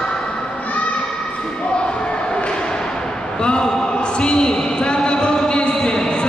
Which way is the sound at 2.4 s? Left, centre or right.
Left.